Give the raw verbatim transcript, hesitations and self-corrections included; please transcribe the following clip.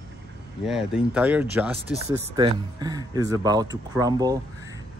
Yeah, the entire justice system is about to crumble.